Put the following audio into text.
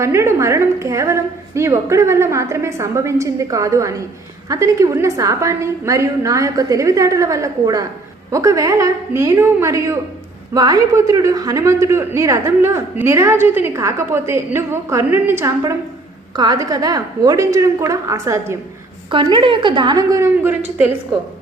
కర్ణుడు మరణం కేవలం నీ ఒక్కడి వల్ల మాత్రమే సంభవించింది కాదు అని, అతనికి ఉన్న శాపాన్ని మరియు నా యొక్క తెలివితేటల వల్ల కూడా. ఒకవేళ నేను మరియు వాయుపుత్రుడు హనుమంతుడు నీ రథంలో నిరాజితుని కాకపోతే నువ్వు కర్ణుడిని చంపడం కాదు కదా, ఓడించడం కూడా అసాధ్యం. కర్ణుడి యొక్క దానగుణం గురించి తెలుసుకో.